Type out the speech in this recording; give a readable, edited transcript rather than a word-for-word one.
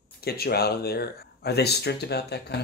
get you out of there? Are they strict about that kind of